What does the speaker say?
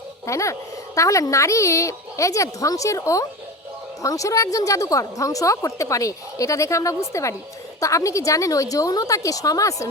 তাই না? তাহলে নারী এই যে ধ্বংসেরও একজন জাদুকর, ধ্বংস করতে পারে, এটা দেখে আমরা বুঝতে পারি। তো আপনি কি জানেন ওই যৌনতাকে সমাজ